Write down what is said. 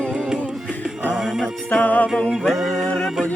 А над ставом вербонька.